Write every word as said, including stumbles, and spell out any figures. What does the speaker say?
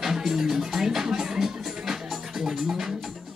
Of being enticed with sex or lured.